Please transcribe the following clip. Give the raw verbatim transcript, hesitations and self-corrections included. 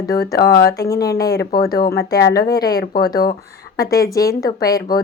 ತೆಂಗಿನೆಣ್ಣೆ ಇರ್ಬೋದು, ಮತ್ತು ಅಲೋವೆರಾ ಇರ್ಬೋದು, ಮತ್ತು ಜೇನುತುಪ್ಪ ಇರ್ಬೋದು.